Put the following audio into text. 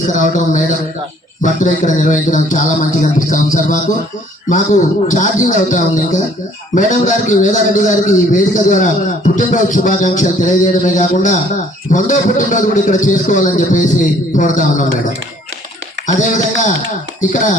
తీసుకురావడం, madam birthday ఇక్కడ నిర్వహించడం చాలా మంచిగా అనిపిస్తా ఉంది సార్. మాకు ఛార్జింగ్ అవుతా ఉంది. ఇంకా మేడం గారికి, వేదారెడ్డి గారికి ఈ వేదిక ద్వారా పుట్టినరోజు శుభాకాంక్షలు తెలియజేయడమే కాకుండా 100వ పుట్టినరోజు కూడా ఇక్కడ చేసుకోవాలని చెప్పేసి కోరుతా ఉన్నాం మేడం. అదేవిధంగా ఇక్కడ